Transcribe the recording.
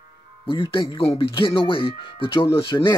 Well, you think you're going to be getting away with your little shenanigans.